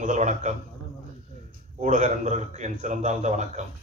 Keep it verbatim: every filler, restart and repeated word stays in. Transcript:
முதல் வணக்கம். ஊடக நண்பர்களுக்கு என் சிறந்தாழ்ந்த வணக்கம்.